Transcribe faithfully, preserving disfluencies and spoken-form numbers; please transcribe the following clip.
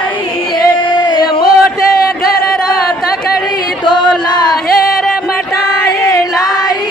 मोठे घर तकड़ी तोला हेर मटाई लाई।